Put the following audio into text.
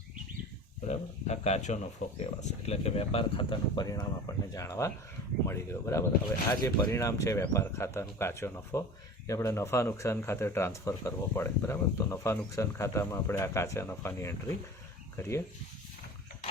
બરાબર? આ કાચો નફો કહેવાશે. એટલે કે વેપાર ખાતાનું પરિણામ આપણને જાણવા મળી ગયું, બરાબર? હવે આ જે પરિણામ છે વેપાર ખાતાનું, કાચો નફો, એ આપણે નફા નુકસાન ખાતે ટ્રાન્સફર કરવો પડે, બરાબર? તો નફા નુકસાન ખાતામાં આપણે આ કાચા નફાની એન્ટ્રી કરીએ.